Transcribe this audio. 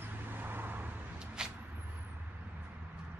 (no speech)